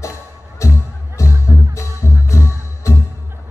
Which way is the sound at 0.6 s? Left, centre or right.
Left.